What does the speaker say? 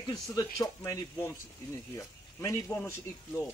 You can see the chop many bombs in here. Many bombs explode.